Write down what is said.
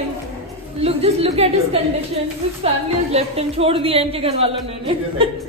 Look, just look at his condition. His family has left him. छोड़ दिया इनके घर वालों ने।